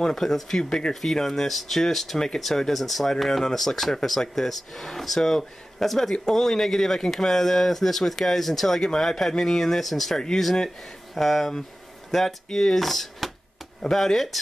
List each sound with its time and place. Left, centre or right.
0.0 s speech: centre
2.1 s speech: left
2.7 s speech: centre
10.1 s speech: centre
11.1 s speech: centre
12.8 s speech: centre